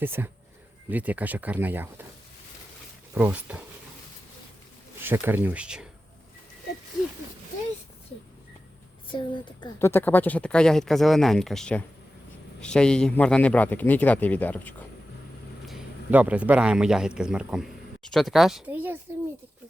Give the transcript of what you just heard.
Дивіться, яка шикарна ягода. Просто шикарнюща. Такі тесті. Це вона така. Тут така, бачиш, така ягідка зелененька ще. Ще її можна не брати, не кидати відерочку. Добре, збираємо ягідки з Марком. Що ти кажеш? То я самі такі.